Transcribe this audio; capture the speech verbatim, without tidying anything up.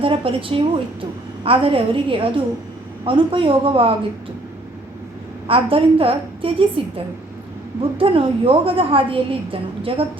ಅದರ ಪರಿಚಯವೂ ಇತ್ತು. ಆದರೆ ಅವರಿಗೆ ಅದು ಅನುಪಯೋಗವಾಗಿತ್ತು. ಆದ್ದರಿಂದ ತ್ಯಜಿಸಿದ್ದರು. ಬುದ್ಧನು ಯೋಗದ ಹಾದಿಯಲ್ಲಿ ಇದ್ದನು. ಜಗತ್ತು.